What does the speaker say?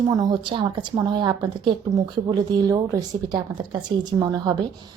মনে হচ্ছে। আমার কাছে মনে হয় আপনাদেরকে একটু মুখে বলে দিলেও রেসিপিটা আপনাদের কাছে ইজি মনে হবে।